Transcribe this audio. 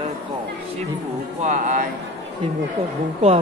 故，心无挂碍。心无挂。